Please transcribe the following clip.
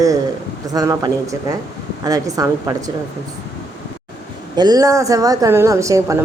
பிரசாதமாக பண்ணி வச்சுருக்கேன். அதை வச்சு சாமிக்கு படைச்சிடுவேன் ஃப்ரெண்ட்ஸ். எல்லா செவ்வாய்க்கிழமைகளும் அபிஷேகம் பண்ண.